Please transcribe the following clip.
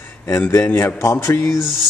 And then you have palm trees.